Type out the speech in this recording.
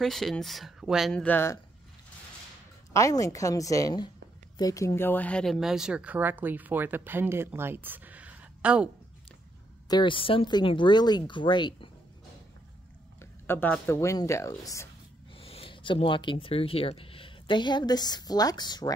Electricians, when the island comes in, they can go ahead and measure correctly for the pendant lights. Oh, there is something really great about the windows. So I'm walking through here. They have this flex.